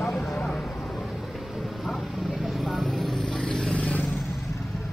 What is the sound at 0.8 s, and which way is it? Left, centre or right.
Thunder, centre.